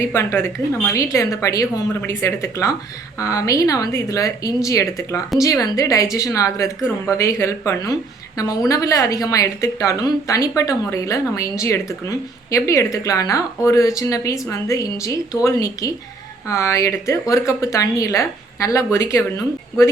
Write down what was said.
பண்ணுறதுக்கு நம்ம வீட்டில் இருந்தபடியே ஹோம் ரெமடிஸ் எடுத்துக்கலாம். மெயினாக வந்து இதில் இஞ்சி எடுத்துக்கலாம். இஞ்சி வந்து டைஜஷன் ஆகுறதுக்கு ரொம்பவே ஹெல்ப் பண்ணும். நம்ம உணவில் அதிகமாக எடுத்துக்கிட்டாலும் தனிப்பட்ட முறையில் நம்ம இஞ்சி எடுத்துக்கணும். எப்படி எடுத்துக்கலாம்னா, ஒரு சின்ன பீஸ் வந்து இஞ்சி தோல் நீக்கி எடுத்து ஒரு கப்பு தண்ணியில் நல்லா கொதிக்க விடணும்.